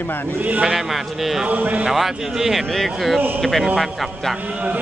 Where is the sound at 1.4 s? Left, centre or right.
Right.